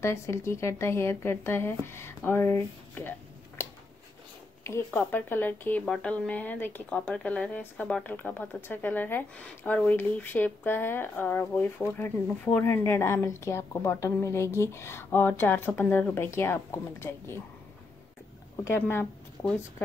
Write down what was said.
है, सिल्की करता है, हेयर करता है। और ये कॉपर कलर की बॉटल में है, देखिए कॉपर कलर है इसका, बॉटल का बहुत अच्छा कलर है और वही लीफ शेप का है। और वही 400 ml की आपको बॉटल मिलेगी और 415 रुपए की आपको मिल जाएगी। ओके, अब मैं आपको इसका।